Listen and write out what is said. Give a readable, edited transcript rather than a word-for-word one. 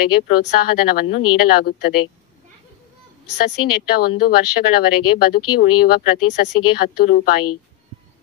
ಪ್ರೋತ್ಸಾಹಧನವನ್ನು ನೀಡಲಾಗುತ್ತದೆ. ಸಸಿ ನೆಟ್ಟ ಒಂದು ವರ್ಷಗಳವರೆಗೆ ಬದುಕಿ ಉಳಿಯುವ ಪ್ರತಿ ಸಸಿಗೆ 10 ರೂಪಾಯಿ.